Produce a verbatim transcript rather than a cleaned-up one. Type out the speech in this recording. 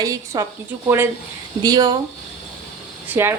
Like সব কিছু করে দিও, শেয়ার।